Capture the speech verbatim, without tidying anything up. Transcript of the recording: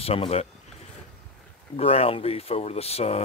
Some of that ground beef over the side.